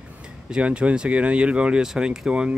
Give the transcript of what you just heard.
이 시간 전 세계는 열방을 위해서 하는 기도합니다.